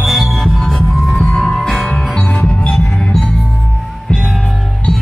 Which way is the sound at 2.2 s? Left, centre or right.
Left.